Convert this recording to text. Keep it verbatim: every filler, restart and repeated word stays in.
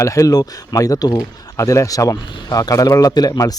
അൽഹില്ലു മൈദത്തുഹു, അതിലെ ശവം, ആ കടൽ വെള്ളത്തിലെ മത്സ്യം.